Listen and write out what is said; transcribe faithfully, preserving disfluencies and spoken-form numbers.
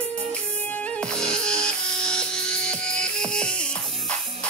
(no speech)